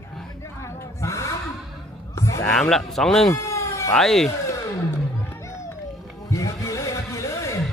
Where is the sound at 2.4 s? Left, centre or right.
Centre.